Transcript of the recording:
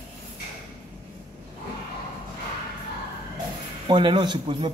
On lelo supposé.